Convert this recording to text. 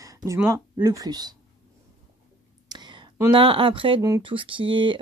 Du moins, le plus. On a après donc tout ce qui est